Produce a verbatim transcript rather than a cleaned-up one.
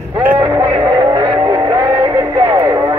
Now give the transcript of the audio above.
Four twenty-four.